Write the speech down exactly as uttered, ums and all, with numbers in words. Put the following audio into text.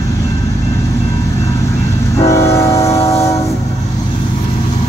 (no speech)